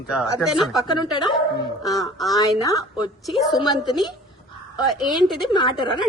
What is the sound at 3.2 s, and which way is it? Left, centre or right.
Speech, centre.